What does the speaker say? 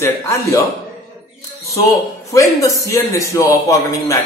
Said earlier, so when the CN ratio of organic matter